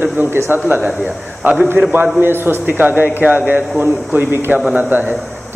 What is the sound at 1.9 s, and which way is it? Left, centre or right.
A man's voice, right.